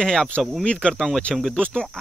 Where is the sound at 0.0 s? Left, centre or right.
Centre.